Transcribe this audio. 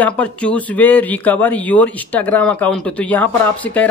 यहाँ पर choose way recover your Instagram account, तो यहाँ पर आपसे कह